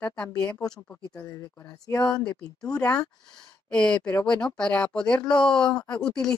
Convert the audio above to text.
también pues un poquito de decoración, de pintura, pero bueno, para poderlo utilizar.